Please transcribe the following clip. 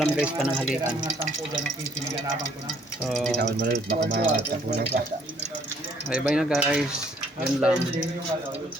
Guys, pananghalian. So, Bitawan mo na, baka matapunan ka. Bye bye na guys. Yun lang.